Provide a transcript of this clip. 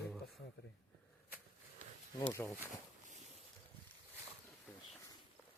Посмотри. Ну, жалко.